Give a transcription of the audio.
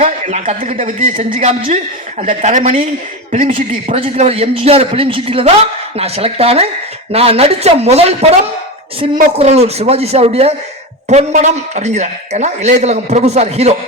நான் கற்றுக்கிட்ட வித்தியை செஞ்சு காமிச்சு அந்த தரமணி பிலிம் சிட்டி, புரட்சி தலைவர் எம்ஜிஆர் பிலிம் சிட்டியில் தான் நான் செலக்ட் ஆனேன். நான் நடித்த முதல் படம் சிம்மக்குரலூர் சிவாஜி சாருடைய பொன்மனம் அப்படிங்கிற, ஏன்னா இளையதிலகம் பிரபு சார் ஹீரோ.